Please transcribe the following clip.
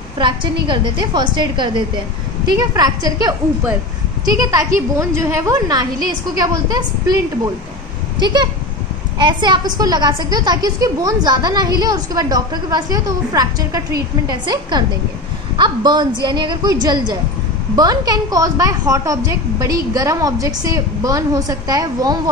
Fracture नहीं कर देते, फर्स्ट एड कर देते हैं, ठीक है, फ्रैक्चर के ऊपर, ठीक है, ताकि बोन जो है वो ना हिले। इसको क्या बोलते हैं, स्प्लिंट बोलते हैं, ठीक है। ऐसे आप इसको लगा सकते हो ताकि उसकी बोन ज्यादा ना हिले और उसके बाद डॉक्टर के पास ले तो वो फ्रैक्चर का ट्रीटमेंट ऐसे कर देंगे। अब बर्न्स, यानी अगर कोई जल जाए, burn can cause by hot object, बड़ी गर्म ऑब्जेक्ट से बर्न हो सकता है, वार्म।